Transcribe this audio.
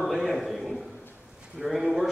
Landing during the worship.